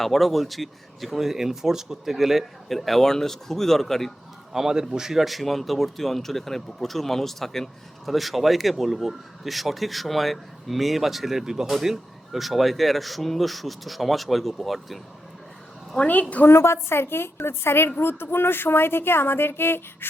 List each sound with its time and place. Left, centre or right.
0.0 s speech: centre
4.5 s a man's voice: centre
5.2 s speech: centre
16.0 s a woman's voice: left
16.5 s a woman's voice: left
18.0 s a woman's voice: left